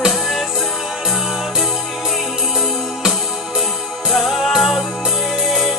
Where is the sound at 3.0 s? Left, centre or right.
Centre.